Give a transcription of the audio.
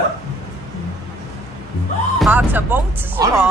아, 진짜 멍치지 마.